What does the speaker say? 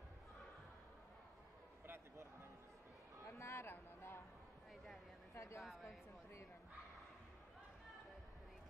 Prati borbu, ne može se A naravno, da. Aj, Darija ne Sad je on zajebava, skoncentriran. Četiri.